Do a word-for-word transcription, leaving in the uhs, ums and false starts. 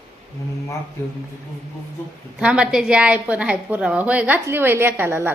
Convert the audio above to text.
म्हणून मागच्या वेळेस मी रोज रोज झोपतो. थांबा, त्याची आई पण आहे पुरावा. होय, घातली वय लेकाला लात.